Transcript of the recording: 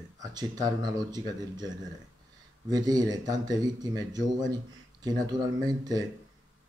Accettare una logica del genere, vedere tante vittime giovani che naturalmente.